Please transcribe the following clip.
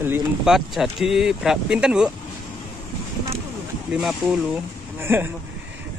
Beli 4 jadi berapa pinten, Bu? 50. 50.